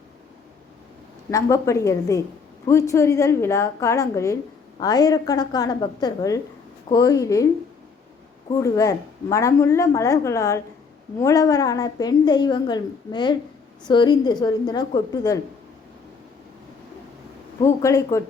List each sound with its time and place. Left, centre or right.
1.3 s speech: centre
8.4 s speech: centre
17.6 s speech: centre